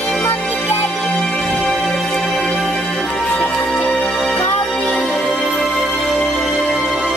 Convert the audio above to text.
Mommy, Daddy.